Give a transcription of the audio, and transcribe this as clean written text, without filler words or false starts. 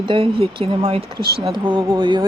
Людей, які не мають криші над головою.